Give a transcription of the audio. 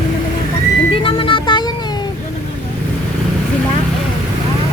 Hindi naman ata yan eh. Sila?